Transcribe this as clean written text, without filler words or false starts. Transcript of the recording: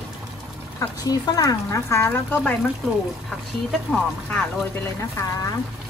ผักชีฝรั่งนะคะ แล้วก็ใบมะกรูด ผักชีต้นหอมค่ะโรยไปเลยนะคะ